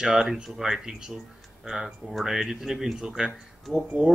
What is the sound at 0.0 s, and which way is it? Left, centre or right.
Speech, centre.